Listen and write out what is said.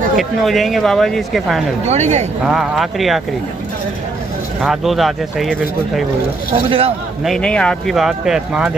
कितने हो जाएंगे बाबा जी इसके फाइनल? जोड़ी गए। हाँ आखिरी आखिरी। हाँ दो दांत है, सही है, बिल्कुल सही बोल रहे हो। वो भी दिखाऊं? नहीं नहीं, आपकी बात पे एतमाद है।